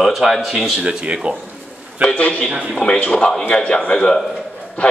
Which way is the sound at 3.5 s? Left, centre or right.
Centre.